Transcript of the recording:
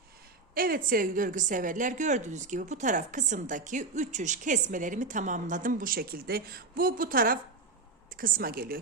Evet sevgili örgü severler, gördüğünüz gibi bu taraf kısımdaki 3 şiş kesmelerimi tamamladım bu şekilde. Bu taraf kısma geliyor.